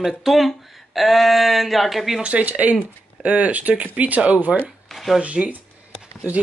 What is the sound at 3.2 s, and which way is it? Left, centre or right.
Speech, right.